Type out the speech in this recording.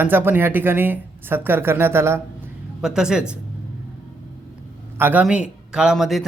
त्यांचा पण ह्या ठिकाणी सत्कार करण्यात आला व तसेच आगामी काळामध्ये.